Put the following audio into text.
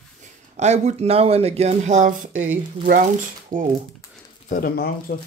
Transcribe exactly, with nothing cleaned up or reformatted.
I would now and again have a round, whoa, that amount of